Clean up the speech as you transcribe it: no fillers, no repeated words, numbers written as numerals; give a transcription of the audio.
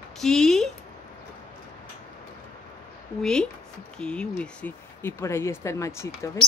Kiwi. Sí, kiwi, sí. Y por ahí está el machito, ¿ves?